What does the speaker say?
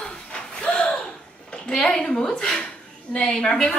Ben jij in de mood? Nee, maar we